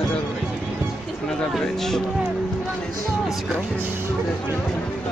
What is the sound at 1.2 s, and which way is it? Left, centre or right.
Speech, centre.